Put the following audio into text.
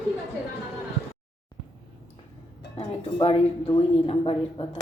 আমি একটু বাড়ির দই নিলাম, বাড়ির পাতা।